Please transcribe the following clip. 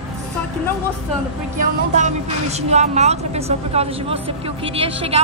Só que não gostando, porque eu não tava me permitindo amar outra pessoa por causa de você, porque eu queria chegar